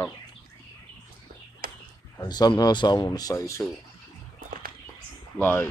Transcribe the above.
And something else I want to say too. Like,